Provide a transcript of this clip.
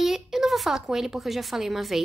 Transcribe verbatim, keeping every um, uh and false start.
Eu não vou falar com ele porque eu já falei uma vez.